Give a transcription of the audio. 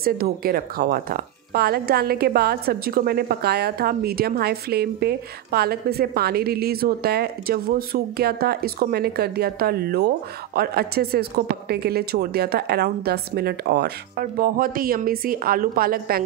से धो के रखा हुआ था। पालक डालने के बाद सब्जी को मैंने पकाया था medium high flame पे। पालक में से पानी रिलीज़ होता है, जब वो सूख गया था इसको मैंने कर दिया था लो और अच्छे से इसको पकने के लिए छोड़ दिया था अराउंड 10 मिनट और। बहुत ही यम्मी सी आलू पालक।